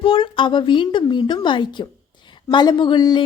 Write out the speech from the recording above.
അവ വീണ്ടും വീണ്ടും വായിക്കും. മലമുകളിലെ.